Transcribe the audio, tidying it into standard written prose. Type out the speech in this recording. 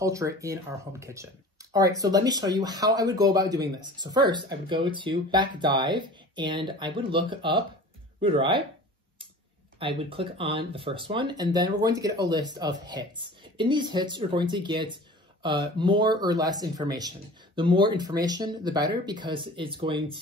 Culture in our home kitchen. All right, so let me show you how I would go about doing this. So first, I would go to BacDive and I would look up reuteri. I would click on the first one, and then we're going to get a list of hits. In these hits, you're going to get more or less information. The more information, the better, because it's going